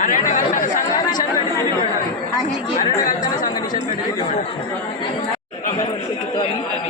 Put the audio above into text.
दरवर्षी घेतो आम्ही.